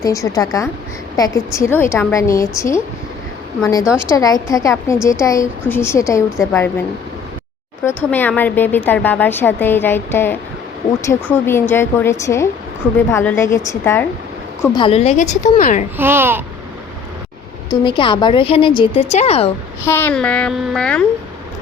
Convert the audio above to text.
300 টাকা প্যাকেজ ছিল, এটা আমরা নিয়েছি। মানে 10টা রাইড থাকে, আপনি যেটাই খুশি সেটাই উঠতে পারবেন। প্রথমে আমার বেবি তার বাবার সাথে এই রাইডটায় উঠে খুব এনজয় করেছে, খুবই ভালো লেগেছে তার। খুব ভালো লেগেছে তোমার? হ্যাঁ। তুমি কি আবারও এখানে যেতে চাও? হ্যাঁ মাম্মাম।